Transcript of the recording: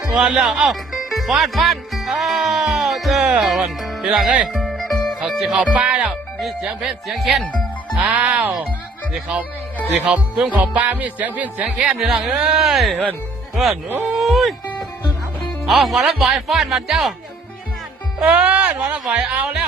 ม่วนแล้ว เอ้า ฟ้อน ฟ้อน เอ้า เจ้อ มัน พี่น้องเอ้ย เขาสิเข้าป่าแล้ว มีเสียงพิณเสียงแคน อ้าว สิเข้า เพิ่งเข้าป่า มีเสียงพิณเสียงแคน พี่น้องเอ้ย เพิ่น เพิ่น โอ้ย เอา หมอลำบอยฟ้อนมันเจ้า เออ หมอลำบอยเอาแล้